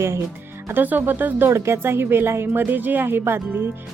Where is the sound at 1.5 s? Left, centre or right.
Right.